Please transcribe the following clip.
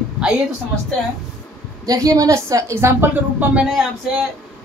आइए तो समझते हैं। देखिए, मैंने एग्जाम्पल के रूप में मैंने आपसे